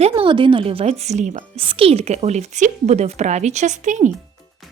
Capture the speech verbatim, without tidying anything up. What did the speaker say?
Один олівець зліва. Скільки олівців буде в правій частині?